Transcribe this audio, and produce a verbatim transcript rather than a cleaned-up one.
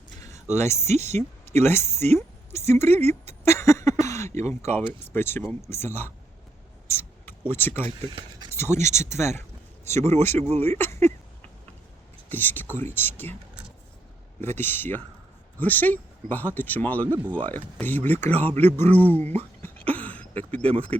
Ласіхи і ласі, всім привіт! Я вам кави з печивом взяла. О, чекайте. Сьогодні ж четвер, щоб гроші були. Трішки корички. Давайте ще. Грошей багато чи мало не буває. Ріблі краблі брум. Так, підемо в.